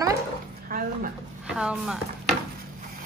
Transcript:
Halma. Halma.